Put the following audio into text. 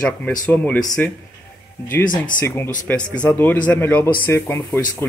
Já começou a amolecer. Dizem, segundo os pesquisadores, é melhor você, quando for escolher